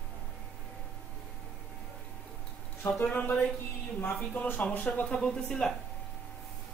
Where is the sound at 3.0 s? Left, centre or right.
Left.